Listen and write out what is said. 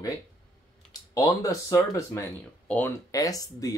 Okay? On the service menu, on SD.